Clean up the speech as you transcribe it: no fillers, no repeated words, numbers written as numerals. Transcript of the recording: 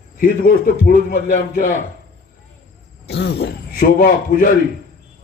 हीच गोष्ट पुळूजमधल्या आमच्या शोभा पुजारी.